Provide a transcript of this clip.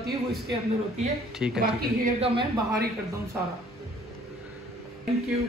वो इसके अंदर होती है। ठीक है। बाकी हेयर का मैं बाहर ही करता हूँ सारा। Thank you.